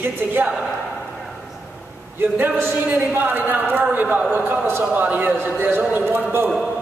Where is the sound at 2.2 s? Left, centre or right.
Right.